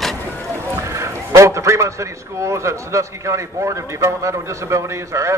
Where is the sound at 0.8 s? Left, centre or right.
Right.